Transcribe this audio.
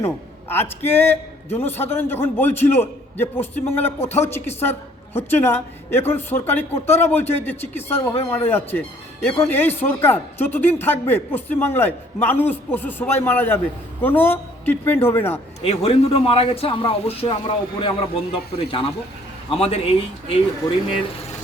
আজকে জনসাধারণ যখন বলছিল যে পশ্চিমবাংলায় কোথাও চিকিৎসা হচ্ছে না, এখন সরকারি কর্তারা বলছে যে চিকিৎসার অভাবে মারা যাচ্ছে। এখন এই সরকার যতদিন থাকবে পশ্চিমবাংলায় মানুষ পশু সবাই মারা যাবে, কোনো ট্রিটমেন্ট হবে না। এই হরিণ দুটো মারা গেছে, আমরা অবশ্যই ওপরে বন দপ্তরে জানাবো। আমাদের এই হরিণের।